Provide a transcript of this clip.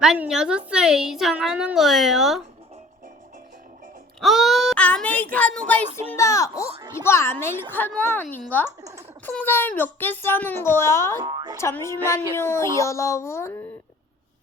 만 6살 이상 하는 거예요. 아메리카노가 있습니다. 이거 아메리카노 아닌가? 풍선을 몇 개 싸는 거야? 잠시만요, 여러분.